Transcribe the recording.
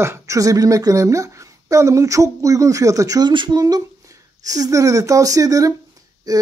Çözebilmek önemli. Ben de bunu çok uygun fiyata çözmüş bulundum. Sizlere de tavsiye ederim.